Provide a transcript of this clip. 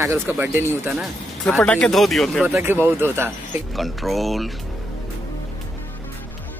अगर उसका बर्थडे नहीं होता ना तो पटाखे धो दिए होते, पटाखे बहुत होता। कंट्रोल।